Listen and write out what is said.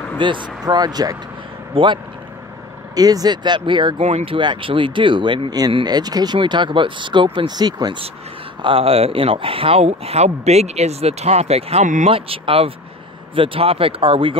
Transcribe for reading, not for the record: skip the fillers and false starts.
this project? What is it that we are going to actually do? And in education, we talk about scope and sequence. How big is the topic? How much of the topic are we